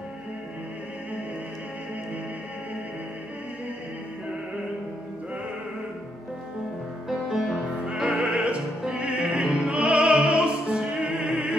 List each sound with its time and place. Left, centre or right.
7.1 s music: centre
7.9 s opera: right